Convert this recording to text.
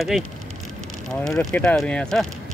हाम्रो केटाहरू यहाँ छ।